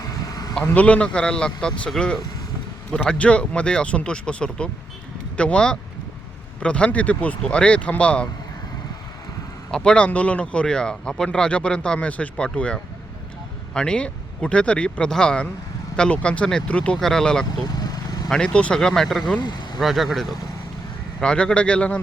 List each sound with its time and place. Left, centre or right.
0.7 s speech: centre
9.7 s speech: centre
17.8 s vehicle: left
18.3 s speech: centre
19.4 s speech: left
19.8 s speech: centre
21.2 s speech: centre